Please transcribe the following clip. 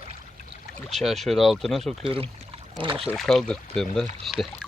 Bıçağı şöyle altına sokuyorum. Ondan sonra kaldırttığımda işte.